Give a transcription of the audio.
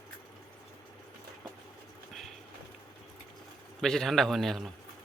বেশি ঠান্ডা হয়নি এখনো।